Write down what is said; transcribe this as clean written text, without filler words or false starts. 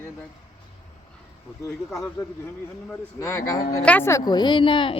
কাঁচা কই এই না।